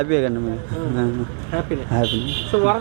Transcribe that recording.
Happy కండి మేము. హ్యాపీనే. Happy. So.